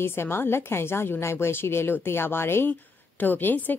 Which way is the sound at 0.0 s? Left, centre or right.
Left.